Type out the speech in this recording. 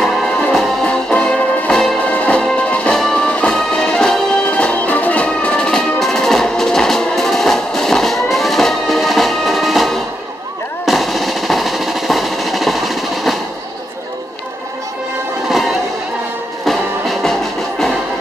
(no speech)